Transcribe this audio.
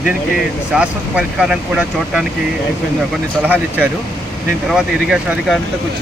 దీనికి శాశ్వత పరిష్కారం కూడా చూడటానికి కొన్ని సలహాలు ఇచ్చారు. దీని తర్వాత ఇరిగేషన్ అధికారులతో.